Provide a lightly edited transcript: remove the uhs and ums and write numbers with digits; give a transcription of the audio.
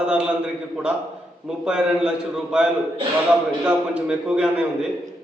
ఖాతాదారులందరికీ కూడా 32 లక్షల రూపాయలు దాదాపు ఇంకా కొంచెం ఎక్కువగానే ఉంది.